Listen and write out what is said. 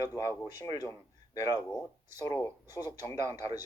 하고 힘을 좀 내라고 서로 소속 정당은 다르지.